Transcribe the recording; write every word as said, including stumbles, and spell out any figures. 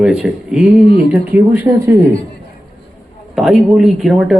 রয়েছে। এই এটা কে বসে আছে? তাই বলি কিরম একটা।